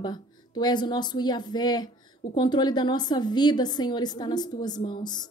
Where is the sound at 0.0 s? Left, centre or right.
Centre.